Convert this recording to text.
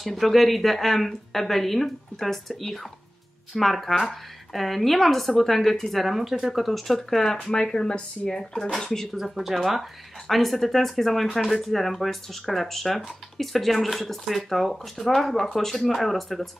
Drogerii DM Ebelin, to jest ich marka. Nie mam ze sobą Tangle Teezera, mam tutaj tylko tą szczotkę Michael Mercier, która gdzieś mi się tu zapodziała. A niestety tęsknię za moim Tangle Teezerem, bo jest troszkę lepszy. I stwierdziłam, że przetestuję tą. Kosztowała chyba około 7 euro z tego co